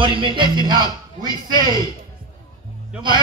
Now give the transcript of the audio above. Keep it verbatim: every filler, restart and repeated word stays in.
For the Mendesian House, we say.